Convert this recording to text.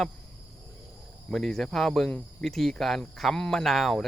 มื้อนี้จะพาเบิ่งวิธีการค้ำมะนาว